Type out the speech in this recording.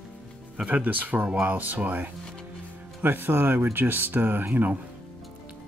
I've had this for a while, so I thought I would just, you know,